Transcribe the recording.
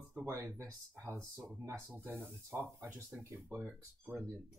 The way this has sort of nestled in at the top, I just think it works brilliantly.